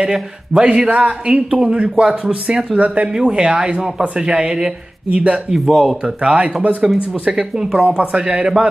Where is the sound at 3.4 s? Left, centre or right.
Right.